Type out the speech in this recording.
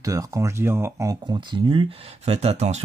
Quand je dis en continu, faites attention.